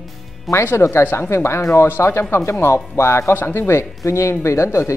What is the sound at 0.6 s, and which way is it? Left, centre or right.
Speech, left.